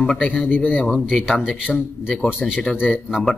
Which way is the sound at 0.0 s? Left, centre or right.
Centre.